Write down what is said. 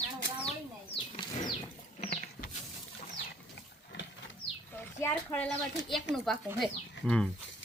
આનું ગામ હોય ને તો ચાર ખડેલામાંથી એકનું પાકું હે.